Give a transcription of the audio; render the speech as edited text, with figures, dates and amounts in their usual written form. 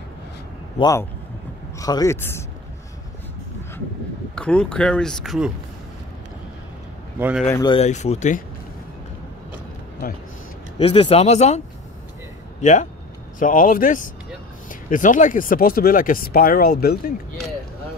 וואו, חריץ. Crew carries crew. בואו נראה אם לא יעיפו אותי. Is this Amazon? Yeah? So all of this? Yep. It's not like it's supposed to be like a spiral building? Yeah.